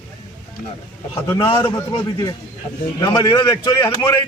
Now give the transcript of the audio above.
16 ಮತಗಳು ಬಿದ್ದಿವೆ. ನಮ್ಮಲ್ಲಿ ಇರೋದು ಆಕ್ಚುಲಿ 13.